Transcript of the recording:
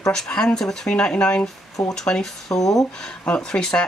Brush pens, they were $3.99, 4.24. I got 3 sets.